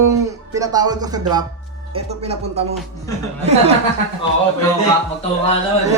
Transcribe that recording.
Pinatawag ko sa draft, ito pinapunta mo. Oo, pwede. Magtawa ka naman.